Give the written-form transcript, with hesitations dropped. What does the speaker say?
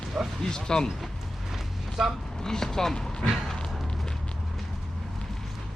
23. 13? 23.